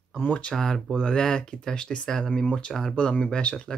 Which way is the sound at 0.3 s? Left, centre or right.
Left.